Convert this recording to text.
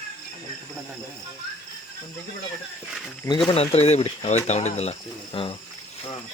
ಮಿಂಗಪ್ಪ ನಂತರ ಇದೆ ಬಿಡಿ, ಅವಾಗ ತಗೊಂಡಿದ್ನಲ್ಲ. ಹಾಂ.